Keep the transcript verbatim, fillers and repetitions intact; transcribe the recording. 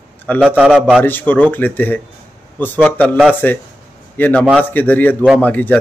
अल्लाह ताला बारिश को रोक लेते हैं। उस वक्त अल्लाह से ये नमाज के ज़रिए दुआ मांगी जाती।